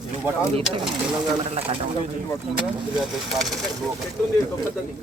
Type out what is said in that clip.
చెట్టు ఉంది.